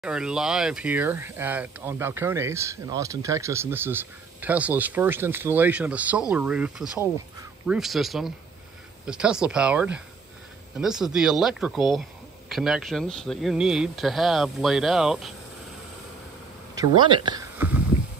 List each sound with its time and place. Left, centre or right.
0.0 s speech: centre
16.7 s speech: centre